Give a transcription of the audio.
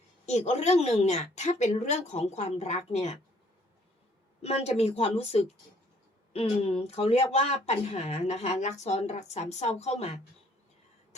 อีกเรื่องหนึ่งเนี่ยถ้าเป็นเรื่องของความรักเนี่ย มันจะมีความรู้สึก เขาเรียกว่าปัญหานะคะรักซ้อนรักสามเศร้าเข้ามา